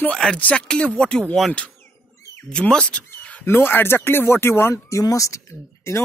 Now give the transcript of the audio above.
Know exactly what you want. You must know exactly what you want. You must,